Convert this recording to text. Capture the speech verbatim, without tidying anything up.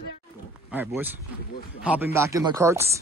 All right, boys. Hopping back in the carts.